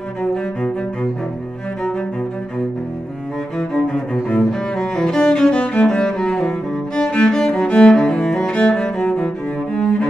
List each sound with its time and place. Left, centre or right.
0.3 s cello: centre
3.5 s cello: centre
7.0 s music: centre
7.9 s cello: centre